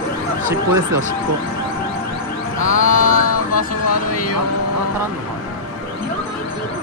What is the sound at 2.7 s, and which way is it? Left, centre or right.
Music, left.